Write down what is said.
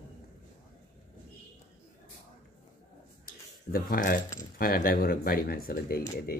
The fire driver বাড়ি মারছিল দেই।